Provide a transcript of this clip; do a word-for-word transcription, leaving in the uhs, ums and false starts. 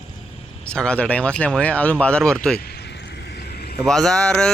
सकाळचा टाईम असल्यामुळे अजून बाजार भरतोय. तर बाजार.